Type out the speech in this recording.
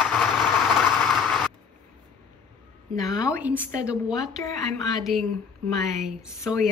Now, instead of water, I'm adding my soya.